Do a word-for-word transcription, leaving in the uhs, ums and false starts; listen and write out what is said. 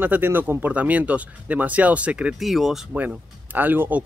Está teniendo comportamientos demasiado secretivos, bueno, algo